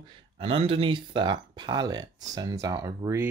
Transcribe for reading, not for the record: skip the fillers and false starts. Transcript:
And underneath that, palate sends out a really